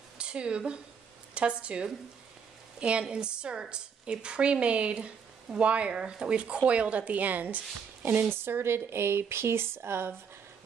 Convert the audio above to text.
Tube, test tube, and insert a pre-made wire that we've coiled at the end and inserted a piece of